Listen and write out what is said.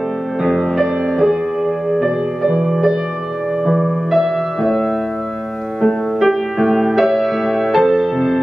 (no speech)